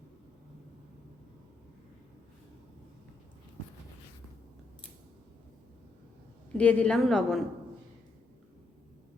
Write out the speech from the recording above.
দিয়ে দিলাম লবণ।